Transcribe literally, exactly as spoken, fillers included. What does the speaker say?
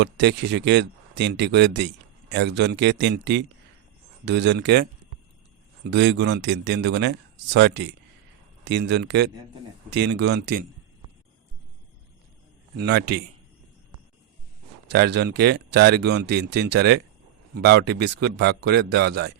প্রত্যেক শিশুকে তিনটি করে দিই। একজনকে তিনটি, দুইজনকে দুই গুণন তিন, তিন দুগুণে ছয়টি, তিনজনকে তিন গুণন তিন নয়টি, চারজনকে চার গুণ তিন, তিন চারে বারোটি বিস্কুট ভাগ করে দেওয়া যায়।